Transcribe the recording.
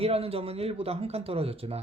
0이라는 점은 1보다 한 칸 떨어졌지만.